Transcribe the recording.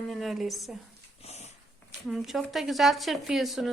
Aynen öyleyse. Çok da güzel çırpıyorsunuz.